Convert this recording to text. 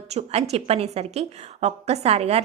అని చెప్పనేసరికి ఒక్కసారిగా.